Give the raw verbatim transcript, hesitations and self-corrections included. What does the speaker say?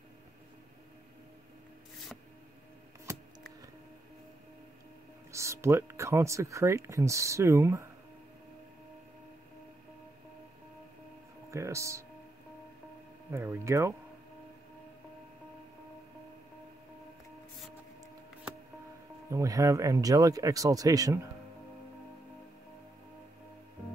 Split, Consecrate, Consume. Focus. There we go. Then we have Angelic Exaltation.